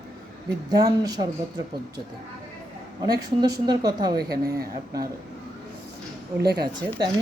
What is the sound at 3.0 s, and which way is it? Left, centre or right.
Speech, centre.